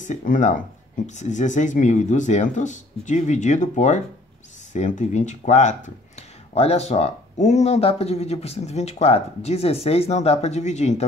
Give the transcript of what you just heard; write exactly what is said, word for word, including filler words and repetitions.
Não, dezesseis mil e duzentos dividido por cento e vinte e quatro. Olha só, um não dá para dividir por cento e vinte e quatro, dezesseis não dá para dividir, então